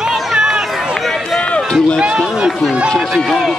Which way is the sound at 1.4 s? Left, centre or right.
Left.